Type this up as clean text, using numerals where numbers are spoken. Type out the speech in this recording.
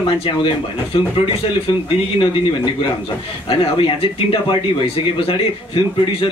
मान्छे आउँदैन भएन, फिल्म प्रड्युसरले फिल्म दिने कि नदिने भन्ने कुरा हुन्छ, होइन? अब यहाँ चाहिँ तिनवटा पार्टी भइसके पछाडि फिल्म प्रड्युसर।